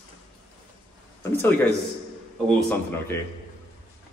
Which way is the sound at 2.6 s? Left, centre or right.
Centre.